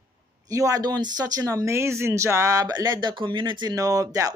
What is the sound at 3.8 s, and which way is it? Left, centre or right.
Speech, right.